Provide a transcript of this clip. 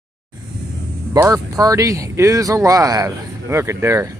Barf party is alive. Look at there.